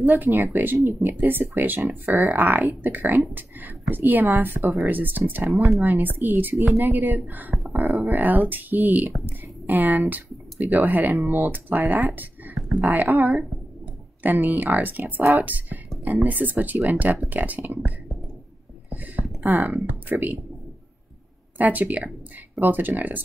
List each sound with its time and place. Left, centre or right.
0.1 s speech: right
4.6 s speech: right
4.8 s speech: right
5.5 s speech: centre
5.9 s speech: right
7.5 s speech: centre
8.1 s speech: right
18.9 s a sound: right
19.7 s speech: right
21.5 s speech: right